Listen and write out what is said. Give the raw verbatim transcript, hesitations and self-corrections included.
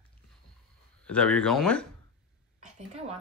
Is that what you're going with? I think I want.